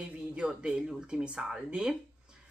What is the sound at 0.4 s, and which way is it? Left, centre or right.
A woman's voice, right.